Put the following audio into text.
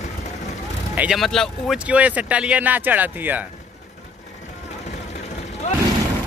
ऐजा मतलब ऊंच की वजह से टलिया ना चढ़ती है।